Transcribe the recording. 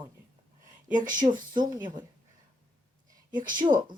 Якщо в сумніви, якщо